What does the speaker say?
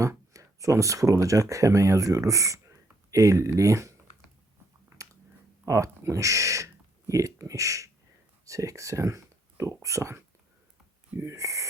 Sonra 0 olacak. Hemen yazıyoruz. 50, 60, 70, 80, 90, 100.